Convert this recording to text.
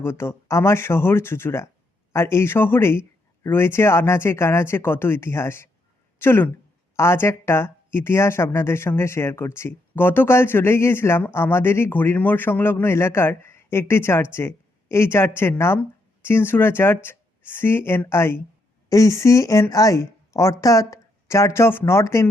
স্বাগত। আমার শহর চুঁচুড়া, আর এই শহরেই রয়েছে আনাচে কানাচে কত ইতিহাস। চলুন আজ একটা ইতিহাস আপনাদের সঙ্গে শেয়ার করছি। গতকাল চলে গিয়েছিলাম আমাদেরই ঘড়ির মোড় সংলগ্ন এলাকার একটি চার্চে। এই চার্চের নাম চিনসুরা চার্চ CNI। এই CNI অর্থাৎ church of north.